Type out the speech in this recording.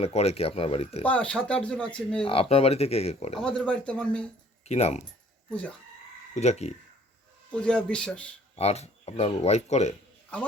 করে কে আপনার বাড়িতে? 7-8 জন আছে মেয়ে। আপনার বাড়িতে কে কে করে? আমাদের বাড়িতে আমার মেয়ে। কি নাম? পূজা। পূজা কি? পূজা বিশ্বাস। আর আপনার ওয়াইফ করে? আমার।